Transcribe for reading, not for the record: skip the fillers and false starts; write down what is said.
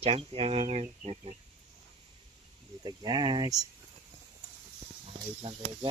Champion. Dito guys. Wait lang kayo.